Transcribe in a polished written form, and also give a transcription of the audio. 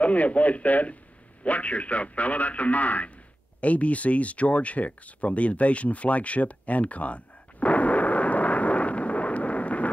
Suddenly a voice said, "Watch yourself, fella, that's a mine." ABC's George Hicks from the invasion flagship Ancon.